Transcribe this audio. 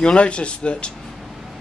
You'll notice that